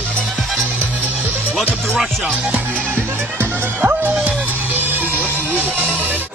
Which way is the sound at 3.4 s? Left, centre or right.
Right.